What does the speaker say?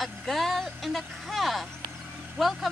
A girl and a car. Welcome.